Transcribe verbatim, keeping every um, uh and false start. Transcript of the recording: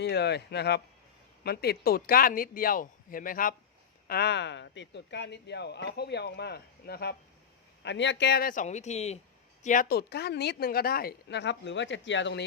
นี่เลยนะครับ มันติดตูดก้านนิดเดียวเห็นไหมครับ อ่า ติดตูดก้านนิดเดียว เอาข้อเหวี่ยงออกมานะครับ อันนี้แก้ได้ สอง วิธี เจียตูดก้านนิดนึงก็ได้นะครับ หรือว่าจะเจียตรงนี้